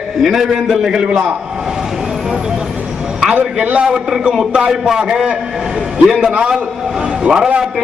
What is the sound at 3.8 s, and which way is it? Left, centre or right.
A man's voice, centre.